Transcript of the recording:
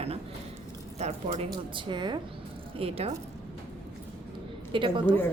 না। তারপরে হচ্ছে এটা, এটা কত?